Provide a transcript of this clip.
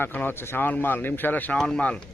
এখন হচ্ছে সামান মাল, নিমসারের সামান মাল।